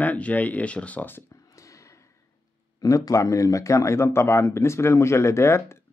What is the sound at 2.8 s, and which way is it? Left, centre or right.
Speech, left.